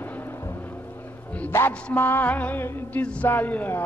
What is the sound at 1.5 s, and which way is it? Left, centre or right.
Speech, left.